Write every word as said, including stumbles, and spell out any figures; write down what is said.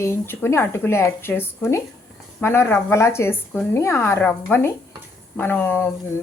వేయించుకుని అటుకులు యాడ్ చేసుకుని మనం రవ్వలా చేసుకుని ఆ రవ్వని మనం.